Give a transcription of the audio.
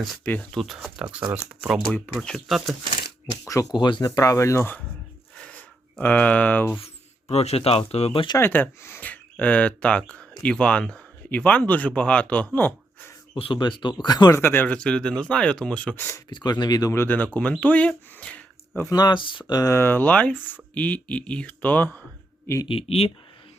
Принципі, тут так, зараз спробую прочитати. Якщо когось неправильно прочитав, то вибачайте. Так, Іван. Іван дуже багато. Ну, особисто, можна сказати, я вже цю людину знаю, тому що під кожним відео людина коментує. В нас лайф і хто? І.